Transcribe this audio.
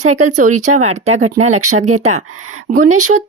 Cycle चोरीच्या वाढत्या घटना लक्षात घेता गुन्हे शोध.